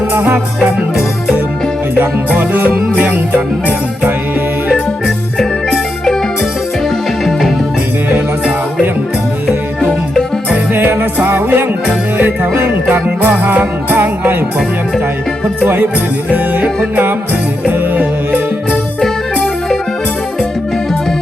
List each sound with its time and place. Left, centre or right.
0.1 s music: right
2.4 s music: right
4.7 s music: centre
10.8 s music: right
15.6 s music: right